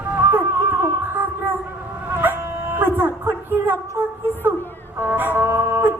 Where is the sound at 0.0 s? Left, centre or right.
Right.